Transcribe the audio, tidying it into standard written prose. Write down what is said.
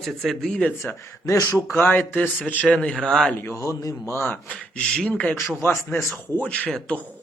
Це дивляться, не шукайте свячений грааль, його нема. Жінка, якщо вас не схоче, то.